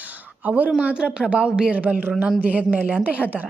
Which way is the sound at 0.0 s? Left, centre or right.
Right.